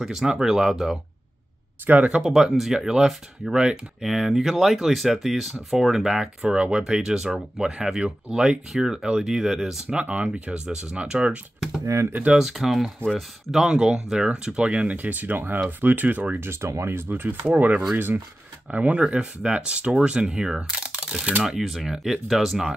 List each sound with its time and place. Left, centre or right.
0.0 s speech: centre
1.9 s speech: right
2.1 s speech: centre
9.8 s speech: right
11.8 s speech: right
12.4 s speech: centre
15.0 s speech: right
16.3 s speech: right; by 21.1 s centre
21.5 s speech: centre